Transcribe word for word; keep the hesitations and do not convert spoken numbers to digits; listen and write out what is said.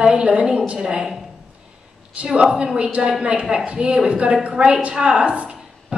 They learning today? Too often we don't make that clear. We've got a great task,